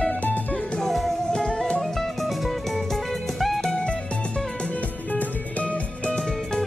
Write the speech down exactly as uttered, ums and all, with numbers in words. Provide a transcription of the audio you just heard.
(no speech)